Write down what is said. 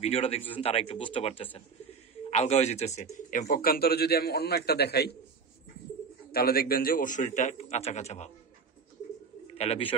ভিডিওটা দেখতেছেন তারা একটু বুঝতে পারতেছেন, আলগা হয়ে যেতেছে। এবং পক্ষান্তরে যদি আমি অন্য একটা দেখাই তাহলে দেখবেন যে ওর শরীরটা একটু কাঁচা কাঁচা ভাব। তাহলে বিষয়।